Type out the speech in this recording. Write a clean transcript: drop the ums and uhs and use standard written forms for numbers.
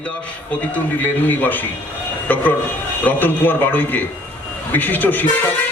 Das পতিতুন্ডি lane নিবাসী doctor Ratan Kumar বাড়ুইকে বিশিষ্ট শিক্ষক।